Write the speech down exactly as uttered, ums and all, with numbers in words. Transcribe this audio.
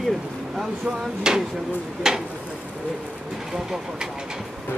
Em şu an.